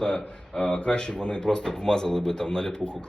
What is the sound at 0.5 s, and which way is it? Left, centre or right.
Speech, centre.